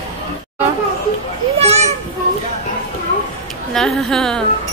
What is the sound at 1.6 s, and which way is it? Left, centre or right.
Speech, right.